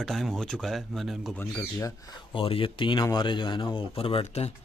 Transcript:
Time हो चुका है, मैंने उनको बंद कर दिया। और ये तीन हमारे जो है ना वो ऊपर बैठते हैं।